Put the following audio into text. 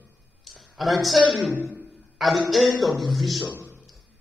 And I tell you, at the end of the vision,